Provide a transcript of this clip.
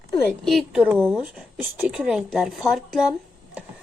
Evet, ilk durumumuz üstteki renkler farklı.